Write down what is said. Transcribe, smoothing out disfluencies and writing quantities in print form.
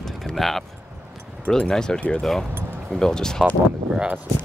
Take a nap. Really nice out here though. Maybe I'll just hop on the grass.